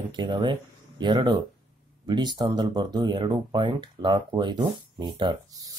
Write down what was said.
ಅಂಕೆ ಇದ್ದಾವೆ, 2 ಬಿಡಿ ಸ್ಥಾನದಲ್ಲಿ ಬರೆದು 2.45 ಮೀಟರ್.